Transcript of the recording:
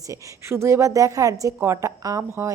শুধু এবার দেখার যে কটা আম হয়।